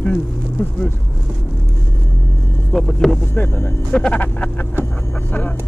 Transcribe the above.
Ti, posneš. Sploh pa ti je bil posnet, a ne?